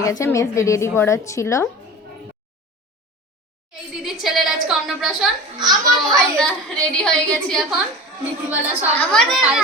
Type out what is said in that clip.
গেছে, মেজদি রেডি করাচ্ছিল। এই দিদির ছেলের আজকে অন্নপ্রাশন, তো আমরা রেডি হয়ে গেছি এখন। দুপুরবেলা সব।